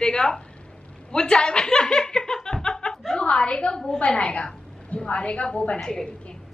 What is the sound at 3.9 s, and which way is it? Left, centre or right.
A woman's voice, left.